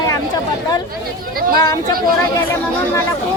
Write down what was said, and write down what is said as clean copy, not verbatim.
आमच्याबद्दल. मग आमच्या पोरं गेले म्हणून मला खूप.